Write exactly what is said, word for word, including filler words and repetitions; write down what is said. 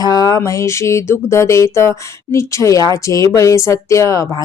म्हैशी दुग्ध देत निश्चयाचे बळे सत्य.